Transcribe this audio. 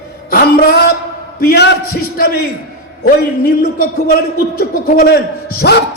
আমরা পিআর সিস্টেমে ওই নিম্নকক্ষ বলেন, উচ্চকক্ষ বলেন, সব।